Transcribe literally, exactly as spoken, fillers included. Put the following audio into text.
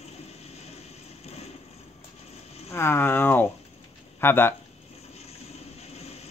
Ow. Have that.